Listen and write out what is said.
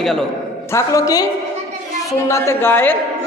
গেল, থাকলো কি সুন্নাতে গায়ের।